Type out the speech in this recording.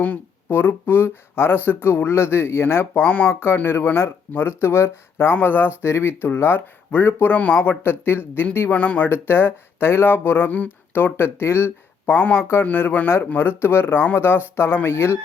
பொறுப்பு அரசுக்கு உள்ளது என பாமக நிறுவனர் மருத்துவர் ராமதாஸ் தெரிவித்துள்ளார். விழுப்புரம் மாவட்டத்தில் திண்டிவனம் அடுத்த தைலாபுரம் தோட்டத்தில் பாமக நிறுவனர் மருத்துவர் ராமதாஸ் தலைமையில்.